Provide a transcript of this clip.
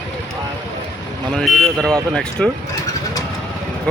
మనం ఈ వీడియో తర్వాత నెక్స్ట్.